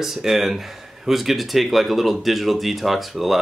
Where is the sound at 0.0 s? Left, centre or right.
Centre.